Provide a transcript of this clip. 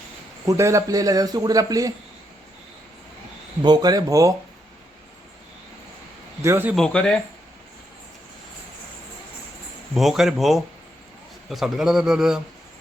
कुठे लपली देवसी? कुठे लपली? भोकरे भो देवसी, भोकरे भोकरे भो.